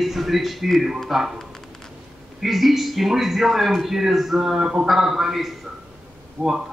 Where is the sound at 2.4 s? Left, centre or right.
Centre.